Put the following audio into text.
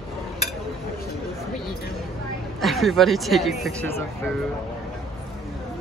Everybody taking pictures of food.